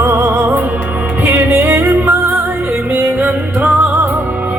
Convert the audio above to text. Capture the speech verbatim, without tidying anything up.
องพี่นี้ไม่มีเงินทอง